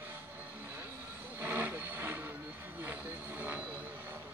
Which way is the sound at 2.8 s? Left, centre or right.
Right.